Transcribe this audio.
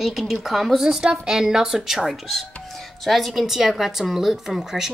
And you can do combos and stuff, and it also charges. So as you can see, I've got some loot from crushing.